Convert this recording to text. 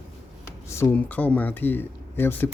ซูมเข้ามาที่ F